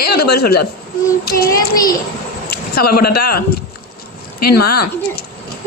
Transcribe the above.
கேட்கறது பதில் சொல்லு. சாப்பாடு போட்டாட்டா வேணுமா?